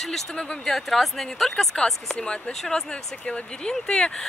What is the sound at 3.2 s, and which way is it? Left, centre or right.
Speech, left.